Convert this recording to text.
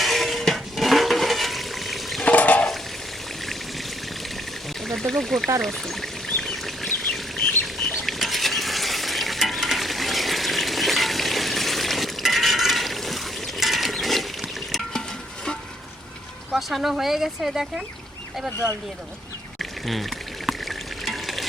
এবার দেবো গোটা রসুন। কষানো হয়ে গেছে দেখেন, এবার জল দিয়ে দেবো। হুম।